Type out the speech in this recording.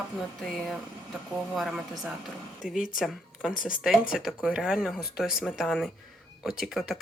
Капнути такого ароматизатору. Дивіться, консистенція такої реально густої сметани. От тільки отак.